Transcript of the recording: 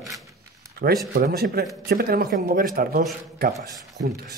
¿Veis? Podemos siempre tenemos que mover estas dos capas juntas.